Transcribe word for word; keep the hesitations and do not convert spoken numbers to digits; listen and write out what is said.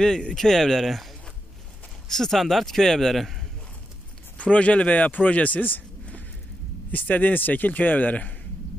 Köy evleri. Standart köy evleri. Projeli veya projesiz. İstediğiniz şekil köy evleri.